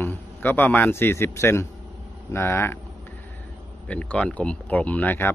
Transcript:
ก็ประมาณ 40 เซน นะฮะ เป็นก้อนกลมๆนะครับ